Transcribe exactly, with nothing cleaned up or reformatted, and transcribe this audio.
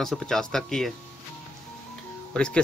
सौ पचास तक की है। और इसके।